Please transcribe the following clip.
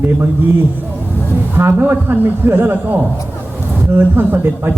เดมังยี หากแม้ว่าท่านไม่เชื่อแล้วล่ะก็ เชิญท่านเสด็จไป